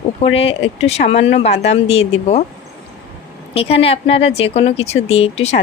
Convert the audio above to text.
উপরে একটু সামান্য বাদাম দিয়ে দিব। এখানে আপনারা যে কোনো কিছু দিয়ে একটু।